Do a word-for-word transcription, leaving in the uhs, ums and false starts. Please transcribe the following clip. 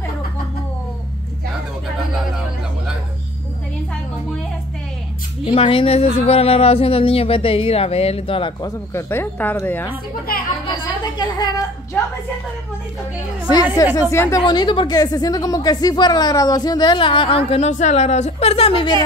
Pero como... Usted bien sabe cómo es este... Imagínese si fuera la graduación del niño, en vez de ir a ver y toda la cosa, porque ahorita ya es tarde ya. Sí, porque a pesar de que la yo me siento bien bonito que yo Sí, se, se siente bonito porque se siente como que sí fuera la graduación de él, aunque no sea la graduación. ¿Verdad, mi vida?